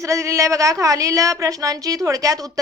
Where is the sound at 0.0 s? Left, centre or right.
Right.